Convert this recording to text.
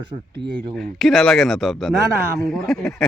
65 এইরকম। কিনা লাগে না তো আপনাদের? না না, আমগর।